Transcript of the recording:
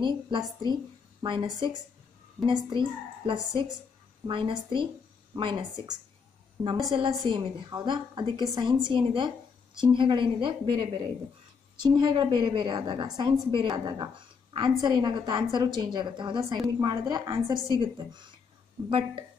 Plus 3 minus 6 minus 3 plus 6 minus 3 minus 6. Numbers ಎಲ್ಲ same ಇದೆ, ಹೌದಾ? ಅದಕ್ಕೆ ಸೈನ್ಸ್ ಏನಿದೆ, ಚಿಹ್ನೆಗಳೇನಿದೆ ಬೇರೆ ಬೇರೆ ಇದೆ. ಚಿಹ್ನೆಗಳು ಬೇರೆ ಬೇರೆ ಆದಾಗ, ಸೈನ್ಸ್ ಬೇರೆ ಆದಾಗ ಆನ್ಸರ್ ಏನಾಗುತ್ತೆ? ಆನ್ಸರು ಚೇಂಜ್ ಆಗುತ್ತೆ, ಹೌದಾ? ಸೈನಿಗೆ ಮಾಡಿದ್ರೆ ಆನ್ಸರ್ ಸಿಗುತ್ತೆ, ಬಟ್.